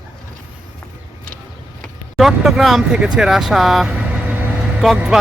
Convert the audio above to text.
চট্টগ্রাম থেকে ছেড়ে আসা কক্সবাজার।